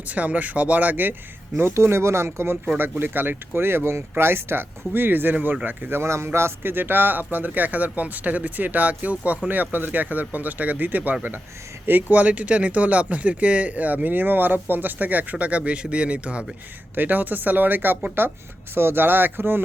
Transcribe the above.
হচ্ছে আমরা সবার আগে নতুন এবং আনকমন প্রোডাক্টগুলি কালেক্ট করি এবং প্রাইসটা খুবই রিজনেবল রাখি। যেমন আমরা আজকে যেটা আপনাদেরকে 1050 টাকা দিচ্ছি, এটা কেউ কখনোই আপনাদেরকে 1050 টাকা দিতে পারবে না। এই কোয়ালিটিটা নিতে হলে আপনাদেরকে মিনিমাম আরও 50 থেকে 100 টাকা বেশি দিয়ে নিতে হবে। তো এটা হচ্ছে সালোয়ারের কাপড়টা। সো যারা এখনও